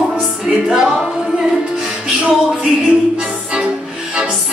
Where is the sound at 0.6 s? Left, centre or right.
Centre.